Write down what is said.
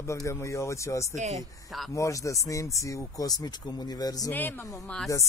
Zabavljamo i ovo će ostati možda snimci u kosmičkom univerzumu. Nemamo masku. Da.